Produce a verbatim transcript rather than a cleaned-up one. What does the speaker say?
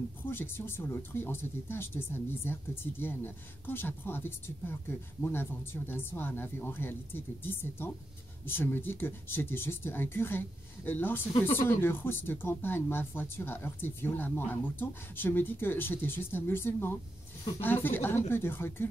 Projection sur l'autrui, on se détache de sa misère quotidienne. Quand j'apprends avec stupeur que mon aventure d'un soir n'avait en réalité que dix-sept ans, je me dis que j'étais juste un curé. Lorsque sur une route de campagne, ma voiture a heurté violemment un mouton, je me dis que j'étais juste un musulman. Avec un peu de recul,